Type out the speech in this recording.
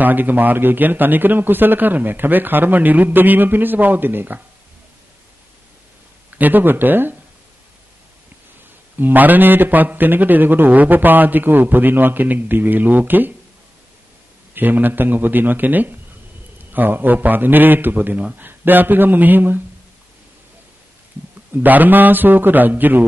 අෂ්ටාංගික මාර්ගය කියන්නේ තනිකරම කුසල කර්මයක්. හැබැයි කර්ම නිරුද්ධ වීම පිණිස පවතින එකක්. එතකොට මරණයට පත් වෙනකොට එතකොට ඕපපාතිකව උපදිනවා කෙනෙක් දිව්‍ය ලෝකේ. එහෙම නැත්නම් උපදිනවා කෙනෙක් ඕපාත නිරේත් උපදිනවා. දැන් අපි ගමු මෙහෙම. ධර්මාශෝක රජුරු.